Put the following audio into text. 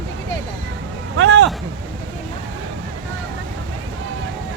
पळाव.